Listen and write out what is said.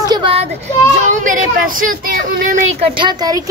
उसके बाद जो मेरे पैसे होते हैं उन्हें मैं इकट्ठा करके।